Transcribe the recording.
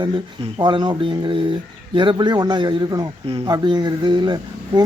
வாழணும் அப்படிங்கிறது, இறப்புலையும் ஒன்றா இருக்கணும் அப்படிங்கிறது இல்லை.